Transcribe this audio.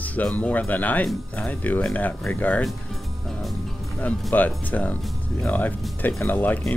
More than I do in that regard. But you know, I've taken a liking.